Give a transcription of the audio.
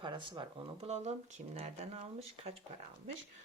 Parası var, onu bulalım. Kimlerden almış, kaç para almış?